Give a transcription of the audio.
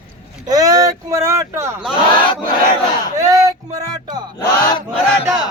एक मराठा, लाख मराठा, एक मराठा, लाख मराठा.